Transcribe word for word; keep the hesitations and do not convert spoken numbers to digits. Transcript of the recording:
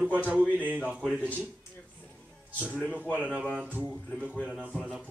Tukwata bubi naye ng'akukoledde ki? So tuleme kuwalana bantu, tuleme kubeera nampalana.